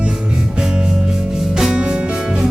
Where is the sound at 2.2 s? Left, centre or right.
Centre.